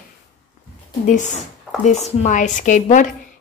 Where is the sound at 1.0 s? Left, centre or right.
Left.